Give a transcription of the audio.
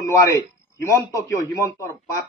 নোৱাৰে। হিমন্ত কিয়, হিমন্তৰ বাপ।